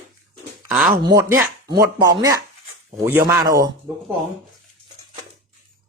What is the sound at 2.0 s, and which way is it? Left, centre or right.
A man's voice, centre.